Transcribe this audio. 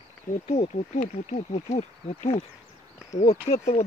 Вот тут, вот тут, вот тут, вот тут, вот тут. Вот это вот.